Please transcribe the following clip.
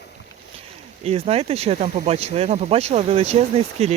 І знаєте, що я там побачила? Я там побачила величезний скелет.